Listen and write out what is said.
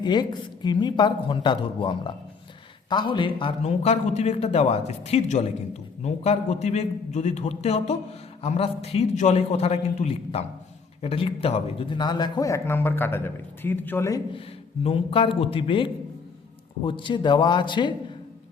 X কিমি পার ঘন্টা ধরবো আমরা। তাহলে আর নৌকার গতিবেগটা দেওয়া আছে স্থির জলে, কিন্তু নৌকার গতিবেগ যদি ধরতে হতো আমরা স্থির জলে কথাটা কিন্তু লিখতাম, এটা লিখতে হবে, যদি না লেখো 1 নাম্বার কাটা যাবে। স্থির জলে নৌকার গতিবেগ হচ্ছে দেওয়া আছে।